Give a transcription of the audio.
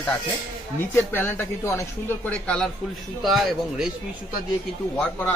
আছে। নিচের প্যানেলটা কিন্তু অনেক সুন্দর করে কালারফুল সুতা এবং রেশমি সুতা দিয়ে কিন্তু ওয়ার্ক করা।